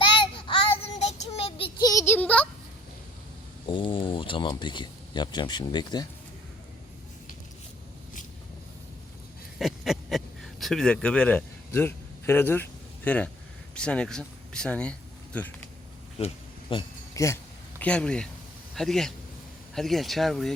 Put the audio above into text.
Ben ağzımdakini bitirdim bak. Oo tamam peki. Yapacağım şimdi, bekle. Dur bir dakika Fera. Dur. Fera dur. Fera. Bir saniye kızım. Bir saniye. Dur. Dur. Bak gel. Gel buraya. Hadi gel. Hadi gel çağır buraya.